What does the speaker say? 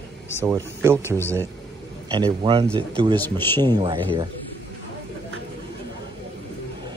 So it filters it and it runs it through this machine right here.